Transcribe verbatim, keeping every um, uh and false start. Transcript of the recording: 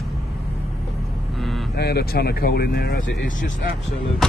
Mm. And a ton of coal in there as it is, just absolutely.